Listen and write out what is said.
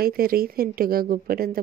అయితే రీసెంట్గా గుప్పెడంత.